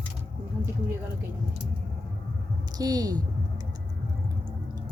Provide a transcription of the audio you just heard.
কোনখান থেকে উড়ে গেল কে জানে। কি?